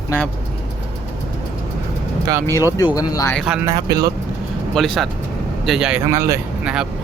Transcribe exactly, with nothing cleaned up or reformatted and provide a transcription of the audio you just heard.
นะครับ ก็มีรถอยู่กันหลายคันนะครับ เป็นรถบริษัทใหญ่ ๆ ทั้งนั้นเลยนะครับ